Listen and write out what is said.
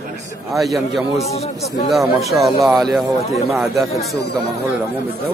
عجم جاموس بسم الله ما شاء الله عليها، هو يا جماعة داخل سوق دمنهور العموم الدولي.